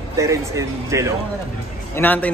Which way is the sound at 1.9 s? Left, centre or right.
Centre.